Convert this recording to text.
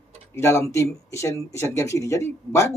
di dalam tim Asian Games ini. Jadi bagus.